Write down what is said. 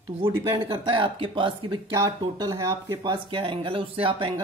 तो वो डिपेंड करता है आपके पास कि भाई क्या टोटल है आपके पास, क्या एंगल है, उससे आप एंगल।